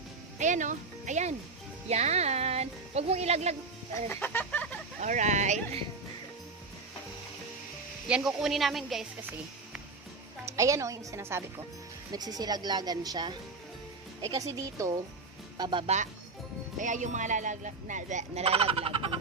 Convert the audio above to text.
Ayan oh. Ayan. Yan. Huwag mong ilaglag. Alright. Yan, kukunin namin guys kasi. Ayan oh, yung sinasabi ko. Nagsisilaglagan siya. Eh kasi dito, pababa. Kaya yung mga nalalaglag.